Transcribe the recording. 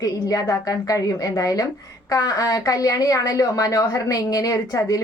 ഇല്ലാതാക്കാൻ കഴിയും. എന്തായാലും കല്യാണിയാണല്ലോ മനോഹറിനെ ഇങ്ങനെ ഒരു ചതിയിൽ